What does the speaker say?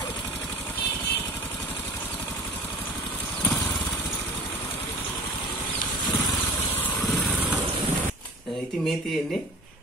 ඉතින් මේ තියෙන්නේ.